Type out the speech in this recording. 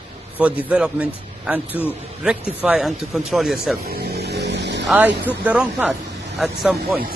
For development and to rectify and to control yourself. I took the wrong path at some point.